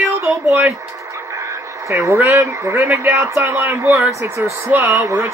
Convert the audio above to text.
Oh boy. Okay, we're gonna make the outside line work since they're slow. We're gonna